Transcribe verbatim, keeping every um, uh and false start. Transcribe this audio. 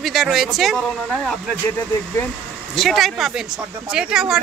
সুবিধা রয়েছে। প্রতারণা নাই, আপনি যেটা দেখবেন সেটাই পাবেন, যেটা।